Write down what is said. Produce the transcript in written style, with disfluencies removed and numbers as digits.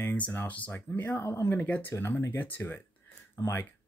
And I was just like, I'm gonna get to it. I'm gonna get to it. I'm like,